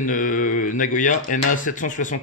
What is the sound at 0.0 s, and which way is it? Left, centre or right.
Speech, left.